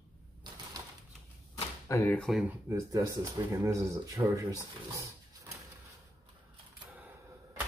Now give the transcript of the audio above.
I need to clean this desk this weekend. This is atrocious.